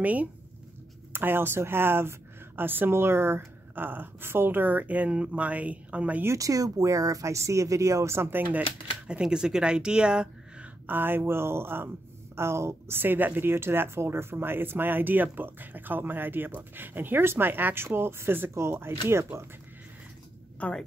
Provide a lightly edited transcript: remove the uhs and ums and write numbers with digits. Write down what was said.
Me. I also have a similar folder on my YouTube where if I see a video of something that I think is a good idea, I'll save that video to that folder for it's my idea book. I call it my idea book. And here's my actual physical idea book. All right.